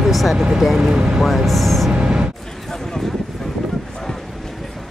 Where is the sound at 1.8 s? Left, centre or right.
Centre.